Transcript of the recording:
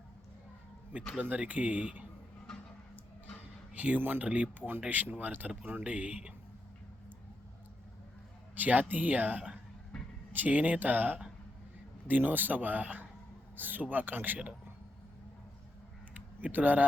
మిత్రులందరికీ human relief foundation వారి తరపు నుండి జాతీయ చేనేత దినోత్సవ శుభాకాంక్షలు. మిత్రులారా.